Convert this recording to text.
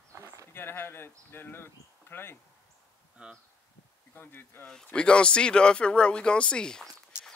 You gotta have that little play. Huh? You gonna just We gonna see though. If it work, we gonna see.